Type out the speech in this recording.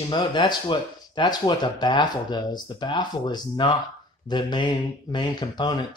That's what the baffle does. The baffle is not the main component.